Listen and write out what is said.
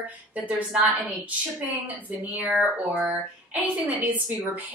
that there's not any chipping, veneer, or anything that needs to be repaired.